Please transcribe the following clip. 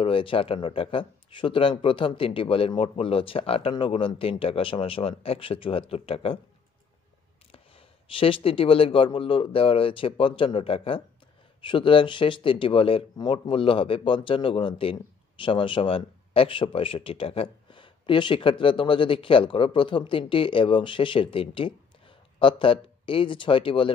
রয়েছে 58 টাকা। সুতরাং প্রথম তিনটি বলের মোট মূল্য হচ্ছে 58 গুণন 3 টাকা সমান সমান 174 টাকা। শেষ তিনটি বলের গড় মূল্য দেওয়া রয়েছে 55 টাকা। সুতরাং শেষ তিনটি বলের মোট মূল্য হবে 55 গুণন 3 সমান সমান 165 টাকা। প্রিয় শিক্ষার্থীরা, তোমরা যদি খেয়াল করো, প্রথম তিনটি এবং শেষের তিনটি, অর্থাৎ এই যে ছয়টি বলের